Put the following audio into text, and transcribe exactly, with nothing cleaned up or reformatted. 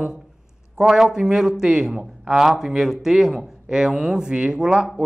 Qual é o primeiro termo? Ah, o primeiro termo é um vírgula